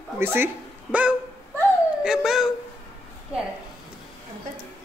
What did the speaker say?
મિસી બાઉ એ બાઉ. ક્યારે?